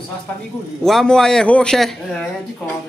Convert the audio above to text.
O amor aí é roxo, é? É, de cobra.